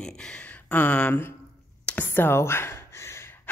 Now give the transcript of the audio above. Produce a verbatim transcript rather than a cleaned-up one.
Um, so.